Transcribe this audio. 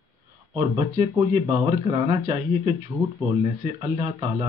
और बच्चे को ये बावर कराना चाहिए कि झूठ बोलने से अल्लाह ताला।